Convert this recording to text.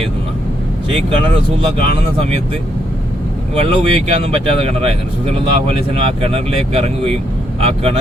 പക്ഷേ ഈ കിണർ റസൂലുള്ള കാണുന്ന സമയത്ത് വെള്ളം ഉപയോഗിക്കാനൊന്നും പറ്റാത്ത കിണറായിരുന്നു. റസൂൽ സല്ലല്ലാഹു അലൈഹി വസല്ലം ആ കിണറിലേക്ക് ഇറങ്ങുകയും ആ കിണർ